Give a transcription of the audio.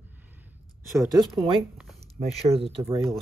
So at this point, make sure that the rail